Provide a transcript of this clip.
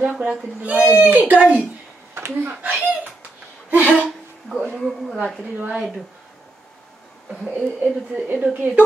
Ndĩrakwĩra atĩrĩrĩ wa Edu. Ngai. Nĩguo ngugaga atĩrĩrĩ wa Edu. Edu kĩ?